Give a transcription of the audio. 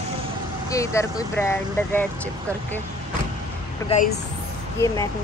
ये इधर कोई brand red chip करके। तो गाइस ये मैं हूँ।